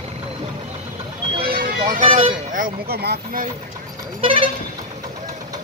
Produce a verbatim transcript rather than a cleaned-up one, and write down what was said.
দরকার আছে, মুখে মাস্ক নেই।